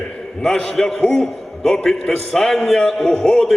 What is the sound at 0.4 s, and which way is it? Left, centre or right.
Speech, centre.